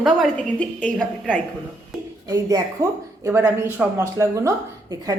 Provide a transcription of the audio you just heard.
তোমরা বাড়িতে কিন্তু এইভাবে ট্রাই করো। এই দেখো, এবার আমি সব মশলাগুলো এখানে।